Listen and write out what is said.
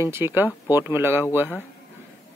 इंची का पोर्ट में लगा हुआ है।